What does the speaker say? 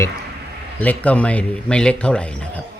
เล็กก็ไม่เล็กเท่าไหร่นะครับ